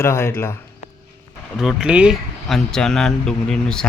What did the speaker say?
એટલે રોટલી અને ચણા ડુંગળીનું શાક.